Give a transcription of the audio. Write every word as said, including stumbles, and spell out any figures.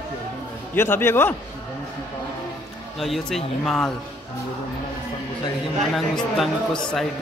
यो थपिएको हो। ल यो चाहिँ हिमाल, यो मनाङ मुस्ताङको साइड।